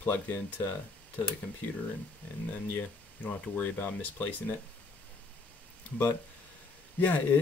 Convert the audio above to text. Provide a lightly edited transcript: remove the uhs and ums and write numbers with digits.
Plugged into the computer, and then you don't have to worry about misplacing it. But yeah,